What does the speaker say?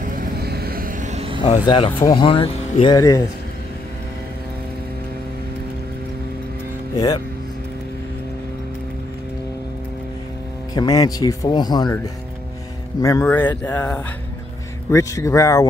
Is that a 400? Yeah, it is. Yep. Comanche 400. Remember it? Richard Power.